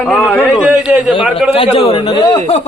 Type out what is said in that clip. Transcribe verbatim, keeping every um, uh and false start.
হ্যাঁ, এই যে এই যে এই যে মার্কেটে কাজ করেন না।